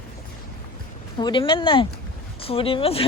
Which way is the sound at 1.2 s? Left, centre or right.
Centre.